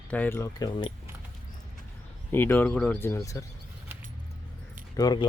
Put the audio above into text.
టైర్లు ఓకే ఉన్నాయి. ఈ డోర్ కూడా original sir. Door.